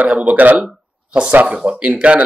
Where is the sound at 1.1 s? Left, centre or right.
Right.